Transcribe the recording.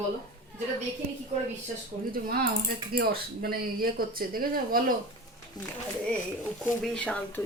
বলো, যেটা দেখিনি কি করে বিশ্বাস করি? বুঝেছো মা আমাকে কি মানে ইয়ে করছে দেখেছো বলো। আরে ও খুবই শান্ত।